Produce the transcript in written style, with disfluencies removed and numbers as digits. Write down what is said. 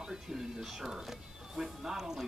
Opportunity to serve with not only